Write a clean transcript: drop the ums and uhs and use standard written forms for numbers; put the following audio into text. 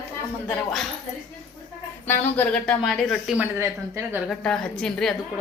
ಬಂದರವ. ನಾನು ಗರ್ಗಟ್ಟ ಮಾಡಿ ರೊಟ್ಟಿ ಮಾಡಿದ್ರೆ ಆಯ್ತು ಅಂತೇಳಿ ಗರ್ಗಟ್ಟ ಹಚ್ಚೀನಿ ರೀ. ಅದು ಕೂಡ.